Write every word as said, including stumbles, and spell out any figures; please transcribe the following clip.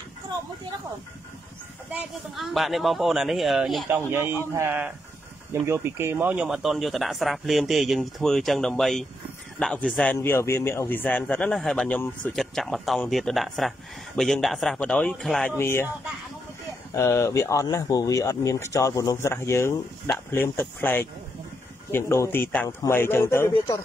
គ្របមួយទៀតហ៎កូន ដែកវាទាំងអស់ បាទនេះបងប្អូនអានេះខ្ញុំចង់និយាយថាខ្ញុំយកពីគេមកខ្ញុំអត់តន់យកទៅដាក់ស្រះភ្លាមទេយើងធ្វើអញ្ចឹងដើម្បីដាក់អុកស៊ីសែនវាឲ្យវាមានអុកស៊ីសែនសិនណាហើយបាទខ្ញុំសុចិត្តចាក់មកតង់ទៀតទៅដាក់ស្រះបើយើងដាក់ស្រះបដ ாய் ខ្លាចវាអឺវាអន់ណាព្រោះវាអត់មានខ្យល់ព្រោះនំស្រះយើងដាក់ភ្លាមទឹកផ្លែកយើងដូរទីតាំងថ្មីអញ្ចឹងទៅ។